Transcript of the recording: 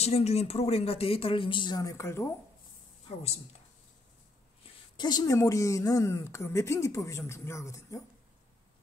실행 중인 프로그램과 데이터를 임시 저장하는 역할도 하고 있습니다. 캐시 메모리는 그 매핑 기법이 좀 중요하거든요.